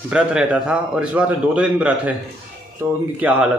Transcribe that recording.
व्रत रहता था और इस बार तो 2-2 दिन व्रत है, तो उनकी क्या हालत।